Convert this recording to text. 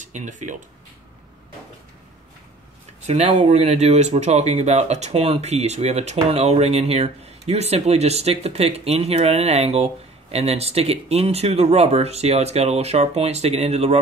In the field. So now what we're going to do is we're talking about a torn piece. We have a torn O-ring in here. You simply just stick the pick in here at an angle and then stick it into the rubber. See how it's got a little sharp point? Stick it into the rubber.